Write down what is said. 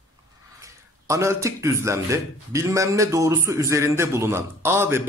Analitik düzlemde bilmem ne doğrusu üzerinde bulunan A ve